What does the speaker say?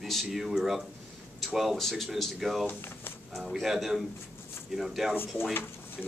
VCU, we were up 12 with 6 minutes to go. We had them, down a point in